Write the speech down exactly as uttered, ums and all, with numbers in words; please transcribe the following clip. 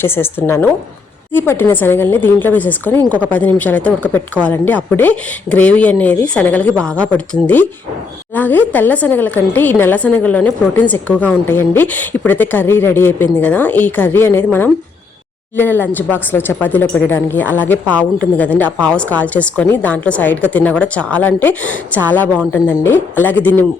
చేసేస్తున్నాను. ఈ పట్టిన శనగల్ని దీంట్లో వేసేసుకొని ఇంకొక పది నిమిషాలు అయితే ఉడకపెట్టుకోవాలండి. అప్పుడే గ్రేవీ అనేది శనగలకి బాగా పడుతుంది. అలాగే తెల్ల శనగల కంటే ఈ నల్ల శనగల్లోనే ప్రోటీన్స్ ఎక్కువగా ఉంటాయండి. ఇప్పుడైతే కర్రీ రెడీ అయిపోయింది కదా. ఈ కర్రీ అనేది మనం పిల్లల లంచ్ బాక్స్లో చపాతీలో పెట్టడానికి, అలాగే పావు ఉంటుంది కదండి, ఆ పావు కాల్ చేసుకొని దాంట్లో సైడ్గా తిన్నా కూడా చాలా అంటే చాలా బాగుంటుందండి. అలాగే దీన్ని.